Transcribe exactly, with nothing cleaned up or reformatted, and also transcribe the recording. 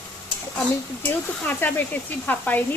আমি যেহেতু কাঁচা বেটেছি, ভাপাইনি।